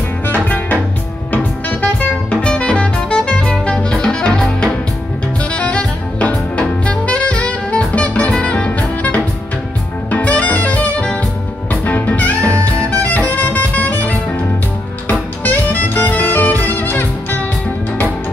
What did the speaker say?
(no speech)